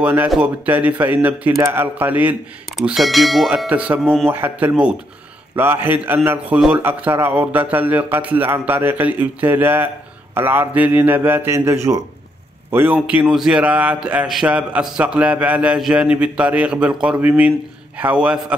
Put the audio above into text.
الحيوانات، وبالتالي فإن ابتلاع القليل يسبب التسمم وحتى الموت. لاحظ أن الخيول أكثر عرضة للقتل عن طريق الابتلاع العرضي لنبات عند الجوع. ويمكن زراعة أعشاب الصقلاب على جانب الطريق بالقرب من حواف.